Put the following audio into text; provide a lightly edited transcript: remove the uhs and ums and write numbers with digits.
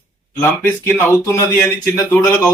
Lumpy skin అవుతున్నది అని చిన్న దూడలకు.